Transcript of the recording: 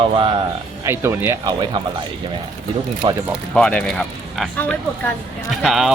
ว่าไอ้ตัวเนี้ยเอาไว้ทำอะไรใช่ไหมฮะพี่ลูกคุณพอจะบอกคุณพ่อได้ไหมครับอ่ะ เอาไว้บด garlic นะครับ เอา